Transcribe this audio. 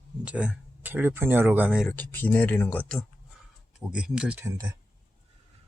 이제 캘리포니아로 가면 이렇게 비 내리는 것도 보기 힘들 텐데.